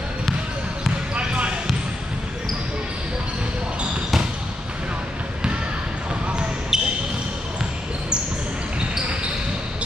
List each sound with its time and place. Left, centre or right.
1.1 s basketball bounce: right
6.7 s basketball bounce: centre